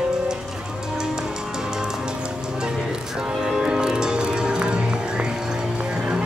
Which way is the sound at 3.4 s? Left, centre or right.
Centre.